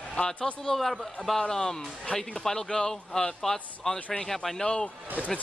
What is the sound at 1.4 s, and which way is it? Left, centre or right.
Speech, centre.